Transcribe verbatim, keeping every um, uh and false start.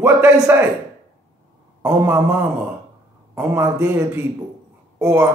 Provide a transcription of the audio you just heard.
What they say? On my mama, on my dead people, or.